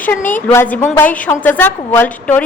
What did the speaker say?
Ni luajimung bai songchajak World.